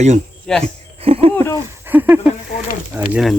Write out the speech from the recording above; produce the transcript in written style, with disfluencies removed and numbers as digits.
Ayun. Yes. Oo, dog. Ito lang yung kodog. Ah, dyan.